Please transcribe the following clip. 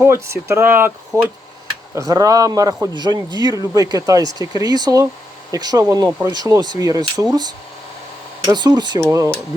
Хоч Сітрак, хоч Грамер, хоч Джон Дір, любе китайське крісло, якщо воно пройшло свій ресурс, ресурс його.